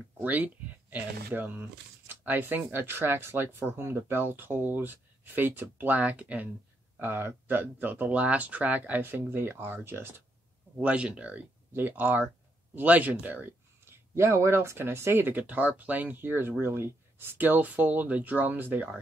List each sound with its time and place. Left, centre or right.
0.2 s speech: centre
10.8 s speech: centre